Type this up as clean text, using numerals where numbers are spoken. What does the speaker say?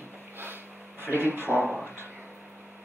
Of living forward.